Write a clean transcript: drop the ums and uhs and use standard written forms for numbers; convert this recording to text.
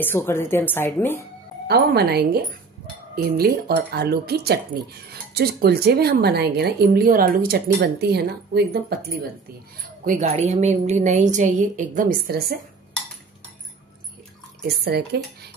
इसको कर देते हैं हम साइड में। अब हम बनाएंगे इमली और आलू की चटनी। जो कुलचे में हम बनाएंगे ना, इमली और आलू की चटनी बनती है ना, वो एकदम पतली बनती है। कोई गाढ़ी हमें इमली नहीं चाहिए, एकदम इस तरह से, इस तरह के।